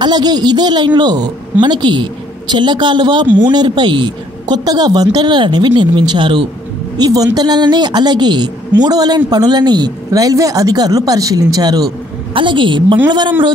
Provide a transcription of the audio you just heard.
అలాగే ఇదే లైన్లో మనకి చెల్లకాలువ మూనేరుపై కొత్తగా వంతెనలు అనేవి నిర్మించారు. ఈ వంతెనలని అలాగే మూడవ లైన్ పనులని రైల్వే అధికారులు పరిశీలించారు. అలాగే మంగళవారం రోజు.